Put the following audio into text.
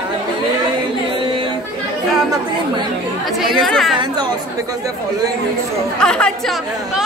I have nothing in mind. I guess your fans are awesome because they're following you. So. Acha.